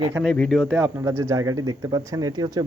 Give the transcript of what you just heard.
এখানে ভিডিওতে আপনারা যে জায়গাটি দেখতে পাচ্ছেন এটি হচ্ছে